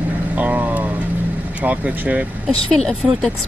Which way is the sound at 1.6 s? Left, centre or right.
Centre.